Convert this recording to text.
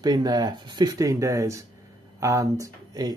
Been there for 15 days and it